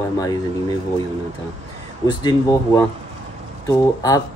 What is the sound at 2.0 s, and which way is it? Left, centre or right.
Speech, centre.